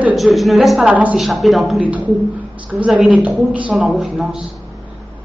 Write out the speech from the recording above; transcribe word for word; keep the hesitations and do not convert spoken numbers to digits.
Je, je ne laisse pas l'argent s'échapper dans tous les trous. Parce que vous avez des trous qui sont dans vos finances.